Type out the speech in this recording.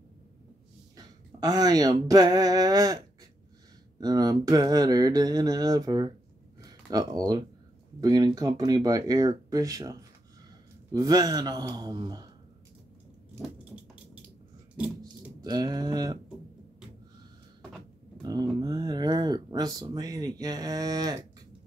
I am back, and I'm better than ever. Uh-oh. Bringing in company by Eric Bischoff. Venom. That no matter WrestleManiac.